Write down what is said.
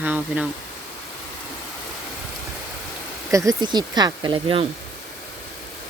เฮาพี่น้อง ก็คือสิคิดคักกันแหละพี่น้อง